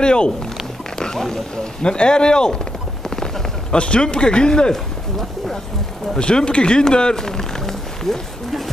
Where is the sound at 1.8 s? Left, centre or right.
Left.